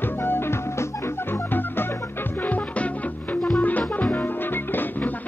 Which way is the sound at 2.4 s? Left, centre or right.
Left.